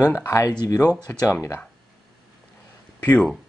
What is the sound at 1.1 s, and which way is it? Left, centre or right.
Speech, left.